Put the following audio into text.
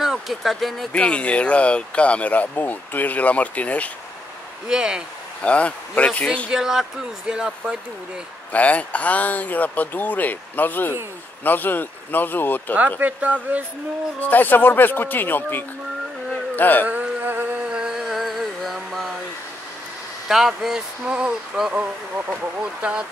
Bine, la camera. Bun, tu ești de la Mărtinești? E. A? Precis? Eu sunt de la Cluj, de la pădure. E? A, de la pădure. N-o zi, o tătă. Stai să vorbesc cu tine un pic.